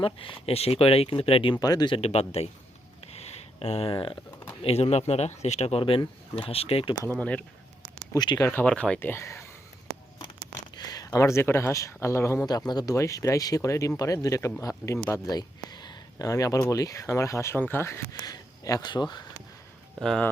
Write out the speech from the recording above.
আমার সেই কয়টাই কিন্তু প্রায় ডিম পারে, দুই চারটে বাদ দেয়। এই জন্য আপনারা চেষ্টা করবেন যে হাঁসকে একটু ভালো মানের পুষ্টিকর খাবার খাওয়াইতে। আমার যে কটা হাঁস আল্লাহর রহমতে আপনাকে দোয়াই প্রায় সে করে ডিম পারে, দুই একটা ডিম বাদ যায়। আমি আবার বলি, আমার হাঁস সংখ্যা 100।